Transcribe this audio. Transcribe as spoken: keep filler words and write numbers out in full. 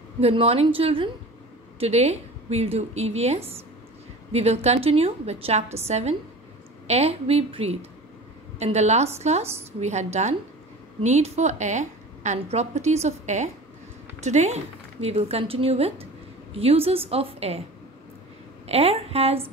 Good morning, children. Today we'll do E V S. We will continue with chapter seven, Air We Breathe. In the last class, we had done need for air and properties of air. Today we will continue with uses of air. Air has